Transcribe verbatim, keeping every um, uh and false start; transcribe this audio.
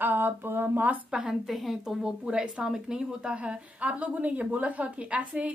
आप मास्क पहनते हैं तो वो पूरा इस्लामिक नहीं होता है। आप लोगों ने ये बोला था कि ऐसे।